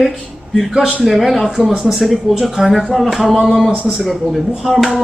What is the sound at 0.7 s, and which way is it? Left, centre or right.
A man's voice, centre.